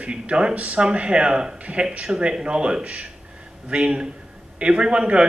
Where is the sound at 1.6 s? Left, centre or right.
Right.